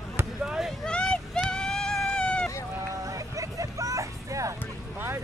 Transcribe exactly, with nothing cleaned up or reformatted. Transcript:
You got it? Right there! Uh, Fix it first! Yeah.